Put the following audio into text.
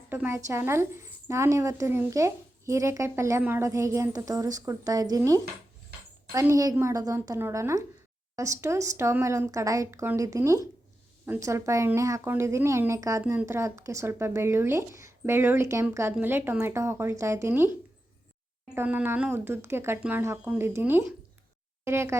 To my channel. ನಾನಿವತ್ತು ನಿಮಗೆ ಹೀರೆಕಾಯಿ ಪಲ್ಯ ಮಾಡೋದು ಹೇಗೆ ಅಂತ ತೋರಿಸ್ಕೊಡ್ತಾ ಇದ್ದೀನಿ. ಬನ್ನಿ, ಹೇಗೆ ಮಾಡೋದು ಅಂತ ನೋಡೋಣ. ಫಸ್ಟು ಸ್ಟವ್ ಮೇಲೆ ಒಂದು ಕಡಾಯಿ ಇಟ್ಕೊಂಡಿದ್ದೀನಿ. ಒಂದು ಸ್ವಲ್ಪ ಎಣ್ಣೆ ಹಾಕ್ಕೊಂಡಿದ್ದೀನಿ. ಎಣ್ಣೆ ಕಾದ ನಂತರ ಅದಕ್ಕೆ ಸ್ವಲ್ಪ ಬೆಳ್ಳುಳ್ಳಿ, ಬೆಳ್ಳುಳ್ಳಿ ಕೆಂಪಾದ್ಮೇಲೆ ಟೊಮೆಟೊ ಹಾಕ್ಕೊಳ್ತಾ ಇದ್ದೀನಿ. ಟೊಮೆಟೊನ ನಾನು ಉದ್ದುದ್ದಕ್ಕೆ ಕಟ್ ಮಾಡಿ ಹಾಕ್ಕೊಂಡಿದ್ದೀನಿ. ಹೀರೆಕಾಯಿ.